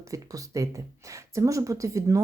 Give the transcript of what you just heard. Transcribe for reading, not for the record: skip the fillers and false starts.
Відпустити. Це може бути відносини.